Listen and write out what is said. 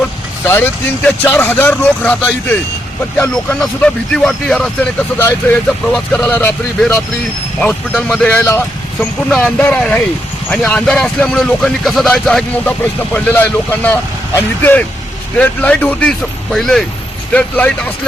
3,500 ते 4,000 लोक राहतात इथे, पण त्या लोकांना सुद्धा भीती वाटते या रस्त्याने कसं जायचं, याचा प्रवास करायला रात्री बेरात्री हॉस्पिटलमध्ये यायला. संपूर्ण अंधार आहे आणि अंधार असल्यामुळे लोकांनी कसं जायचं हा एक मोठा प्रश्न पडलेला आहे लोकांना. आणि इथे स्ट्रीट लाईट होती पहिले, स्ट्रीट लाईट असल्या.